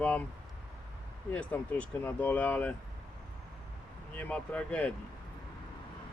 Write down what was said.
Wam, jest tam troszkę na dole, ale nie ma tragedii.